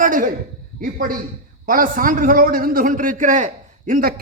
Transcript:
கரடுகள், இப்படி பல சான்றுகளோடு இருந்து கொண்டிருக்கிற இந்த.